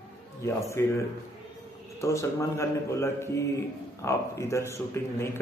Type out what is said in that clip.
या फिर तो सलमान खान ने बोला कि आप इधर शूटिंग नहीं।